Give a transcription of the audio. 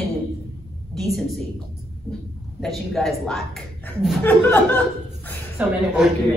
Decency that you guys lack. So men are not human.